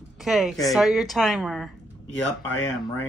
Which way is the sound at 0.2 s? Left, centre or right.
Centre.